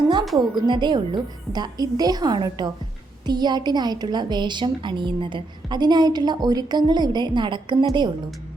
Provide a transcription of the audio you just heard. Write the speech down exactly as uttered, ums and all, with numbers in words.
തുടങ്ങാൻ പോകുന്നതേ ഉള്ളൂ. ദാ ഇദ്ദേഹമാണ് കേട്ടോ തീയാട്ടിനായിട്ടുള്ള വേഷം അണിയുന്നത്. അതിനായിട്ടുള്ള ഒരുക്കങ്ങൾ ഇവിടെ നടക്കുന്നതേ ഉള്ളൂ.